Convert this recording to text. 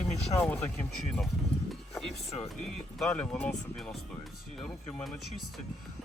Мішав таким чином. І все. І далі воно собі настоїться. Руки в мене чисті.